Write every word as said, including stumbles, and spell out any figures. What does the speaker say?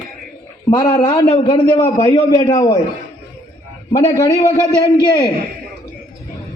મારા રા નવઘણ દેવા ભાઈઓ બેઠા હોય, મને ઘણી વખત એમ કે.